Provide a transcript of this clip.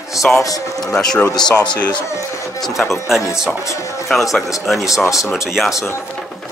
Sauce. I'm not sure what the sauce is. Some type of onion sauce. Kind of looks like this onion sauce similar to yassa.